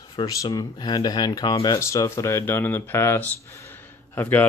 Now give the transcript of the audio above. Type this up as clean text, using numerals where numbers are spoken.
For some hand-to-hand combat stuff that I had done in the past. I've got